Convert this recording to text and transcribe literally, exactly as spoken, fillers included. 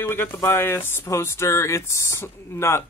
We got the bias poster. It's not